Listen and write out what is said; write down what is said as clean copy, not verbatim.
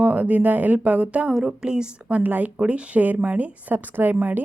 ದಿಂದ ಹೆಲ್ಪ್ ಆಗುತ್ತೋ ಅವರು ಪ್ಲೀಸ್ ಒಂದು ಲೈಕ್ ಕೊಡಿ, ಶೇರ್ ಮಾಡಿ, ಸಬ್ಸ್ಕ್ರೈಬ್ ಮಾಡಿ.